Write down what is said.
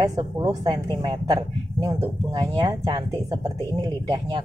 10 cm. Ini untuk bunganya cantik seperti ini, lidahnya.